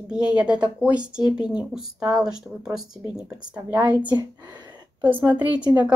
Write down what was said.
Я до такой степени устала, что вы просто себе не представляете. Посмотрите, на